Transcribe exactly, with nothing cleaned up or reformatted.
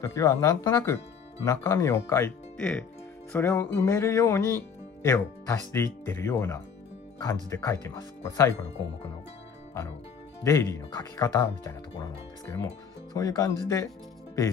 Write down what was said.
時は、なんとなく中身を描いて、それを埋めるように絵を足していってるような感じで描いてます。これ最後の項目の、あの、デイリーの描き方みたいなところなんですけども、そういう感じでペー